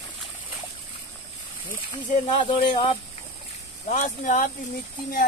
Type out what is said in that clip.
मिट्टी से ना दौड़े आप, लास्ट में आप भी मिट्टी में।